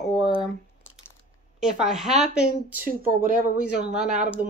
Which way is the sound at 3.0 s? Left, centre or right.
Right.